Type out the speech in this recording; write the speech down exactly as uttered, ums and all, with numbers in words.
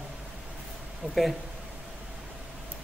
Ok.